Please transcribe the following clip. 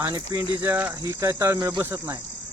आणि पेंडीच्या ही काय ताळमेळ बसत नाही.